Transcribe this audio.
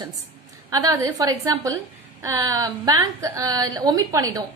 அதாவது for example, bank omit பண்ணிட்டோம்.